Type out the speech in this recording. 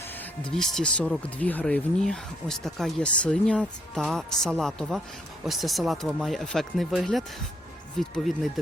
242 гривні. Ось така є синя та салатова. Ось ця салатова має ефектний вигляд, відповідний.